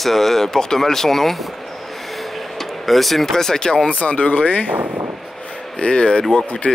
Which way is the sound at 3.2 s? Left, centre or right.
Centre.